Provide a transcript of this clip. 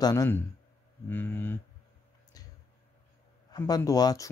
단은 한반도와